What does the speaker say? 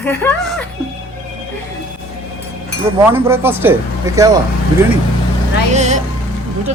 ഇത് morning breakfast क्या हुआ? बिरयानी।